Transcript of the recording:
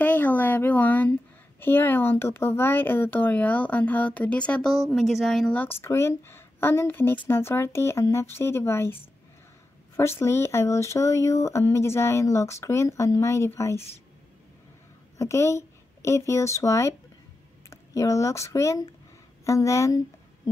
Okay, hello everyone. Here I want to provide a tutorial on how to disable Magisign lock screen on Infinix Note 30 and NFC device. Firstly, I will show you a Magisign lock screen on my device. Okay, if you swipe your lock screen and then